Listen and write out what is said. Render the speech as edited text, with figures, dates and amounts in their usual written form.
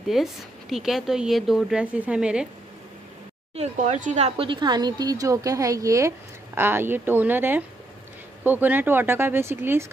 This, ठीक है। तो ये दो ड्रेसेस हैं मेरे। एक और चीज़ आपको दिखानी थी जो कि है ये टोनर है कोकोनट वाटर का। बेसिकली इसका।